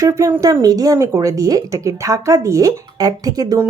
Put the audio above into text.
ফ্লেমটা মিডিয়ামে করে দিয়ে এটাকে ঢাকা দিয়ে 1 থেকে 2।